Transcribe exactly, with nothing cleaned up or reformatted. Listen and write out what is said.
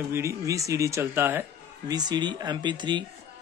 V C D चलता है, V C D, M P three.